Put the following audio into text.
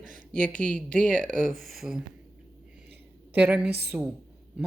Який йде в тирамісу.